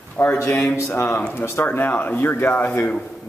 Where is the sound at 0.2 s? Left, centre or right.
Left.